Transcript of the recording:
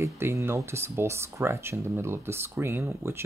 A noticeable scratch in the middle of the screen, which